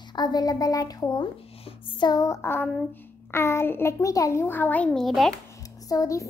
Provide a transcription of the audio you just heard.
available at home. So let me tell you how I made it. So the